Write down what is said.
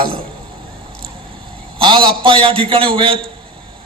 आज आप्पा या ठिकाणी उभे आहेत.